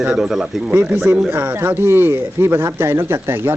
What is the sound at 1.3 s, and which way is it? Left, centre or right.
Speech, right.